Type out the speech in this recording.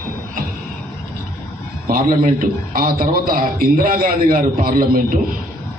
Parliament, ఆ తర్వాత ఇందిరాగాంధీ గారి పార్లమెంటు.